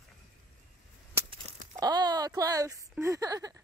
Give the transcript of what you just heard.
Oh, close.